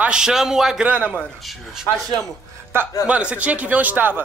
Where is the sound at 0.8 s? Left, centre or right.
Centre.